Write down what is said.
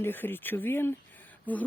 Речовин. В